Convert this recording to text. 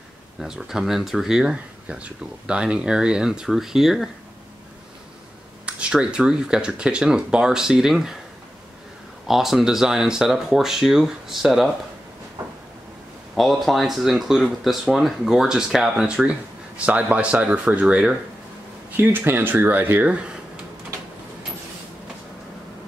And as we're coming in through here, you've got your little dining area in through here. Straight through, you've got your kitchen with bar seating. Awesome design and setup, horseshoe setup. All appliances included with this one. Gorgeous cabinetry, side-by-side refrigerator. Huge pantry right here.